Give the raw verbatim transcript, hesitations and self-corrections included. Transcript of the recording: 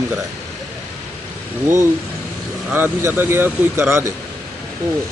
कराए। वो हर आदमी चाहता है कि यार कोई करा दे, तो।